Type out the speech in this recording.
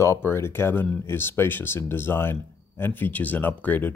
The operator cabin is spacious in design and features an upgraded